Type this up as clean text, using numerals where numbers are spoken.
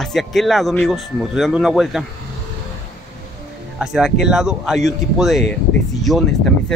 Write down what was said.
Hacia aquel lado, amigos, me estoy dando una vuelta. Hacia aquel lado hay un tipo de sillones. También se